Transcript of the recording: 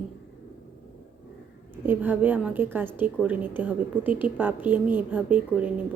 এভাবে আমাকে কাজটি করে নিতে হবে। প্রতিটি পাপড়ি আমি এভাবেই করে নেব।